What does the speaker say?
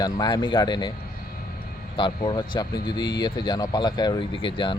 Miami গার্ডেনে, তারপর হচ্ছে আপনি যদি ইয়েতে যান, অপালাকার ওই দিকে যান।